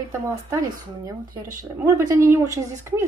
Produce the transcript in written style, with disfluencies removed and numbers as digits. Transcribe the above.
Поэтому остались у меня. Вот я решила. Может быть, они не очень здесь к месту.